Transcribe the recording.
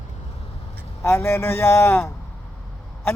Haleluya.